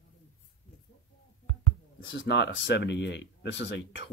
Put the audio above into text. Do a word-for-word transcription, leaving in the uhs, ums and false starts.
This is not a seventy-eight. This is a